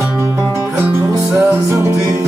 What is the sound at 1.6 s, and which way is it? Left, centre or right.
Music, right.